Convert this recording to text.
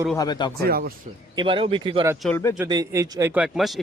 গরু হবে তখন। জি অবশ্যই। এবারেও বিক্রি করা চলবে যদি এই কয়েক মাস।